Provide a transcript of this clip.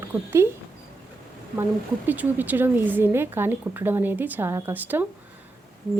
కుర్తీ మనం కుట్టి చూపించడం ఈజీనే, కానీ కుట్టడం అనేది చాలా కష్టం.